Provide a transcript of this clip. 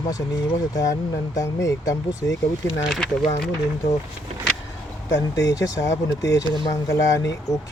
Sānīva sudāruṇantaṃ, mettambusekavidhinā jitavā munindo, tantejasā bhavatu te jayamaṅgalāni.